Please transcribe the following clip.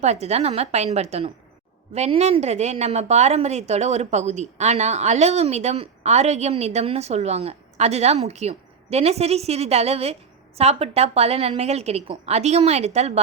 பார்த்து தான் நம்ம பயன்படுத்தணும். வெண்ணெய்ன்றது நம்ம பாரம்பரியத்தோட ஒரு பகுதி. ஆனால் அளவு மிதம் ஆரோக்கியம் நிதம்னு சொல்லுவாங்க, அதுதான் முக்கியம். தினசரி சிறிதளவு சாப்பிட்டா பல நன்மைகள் கிடைக்கும். அதிகமாக எடுத்தால்.